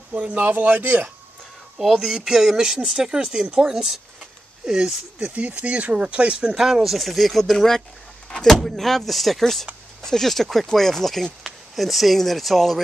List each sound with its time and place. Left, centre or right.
0.1 s speech: right
1.8 s speech: centre
3.7 s speech: centre
5.3 s speech: right
6.5 s speech: centre